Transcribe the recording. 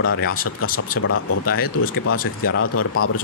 रियासत का सबसे बड़ा होता है, तो इसके पास इख्तियारात और पावर्स।